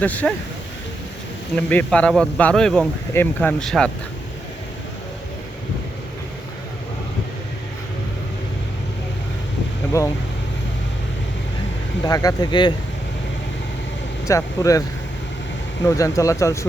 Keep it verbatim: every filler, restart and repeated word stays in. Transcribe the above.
উদ্দেশ্যে এমভি পারাবত বারো এবং এম খান সাত। এবং ঢাকা থেকে চাঁদপুরের নৌযান চলাচল।